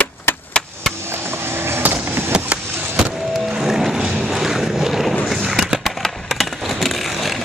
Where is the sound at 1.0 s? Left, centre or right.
Right.